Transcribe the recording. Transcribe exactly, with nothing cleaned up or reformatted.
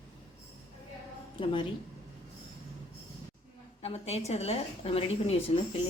இந்த மாதிரி நம்ம தேய்ச்சதில் நம்ம ரெடி பண்ணி வச்சுருந்த ஃபில்லிங்.